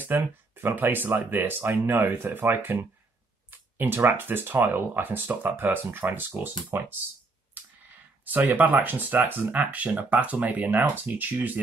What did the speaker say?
Them. If you want to place it like this, I know that if I can interact with this tile, I can stop that person trying to score some points. So yeah, battle action stacks as an action, a battle may be announced and you choose the